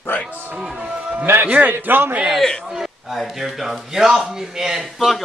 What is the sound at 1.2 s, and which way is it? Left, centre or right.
Speech, right.